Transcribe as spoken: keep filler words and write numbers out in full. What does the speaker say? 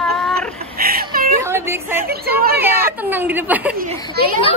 Yang lebih excited siapa ya? Tenang di depan. Ayo.